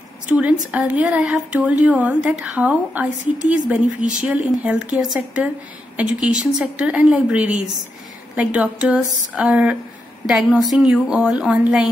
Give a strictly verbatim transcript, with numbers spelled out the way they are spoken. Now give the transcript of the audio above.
Students, earlier I have told you all that how I C T is beneficial in healthcare sector, education sector and libraries. Like doctors are diagnosing you all online.